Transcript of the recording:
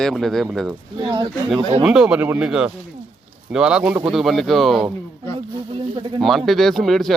ఏం లేదు, ఏం లేదు. నువ్వు ఉండు మరి. ఇప్పుడు నీకు నువ్వు అలాగ ఉండు కొద్దిగా. మరి నీకు మంటి దేశం ఏడిచే.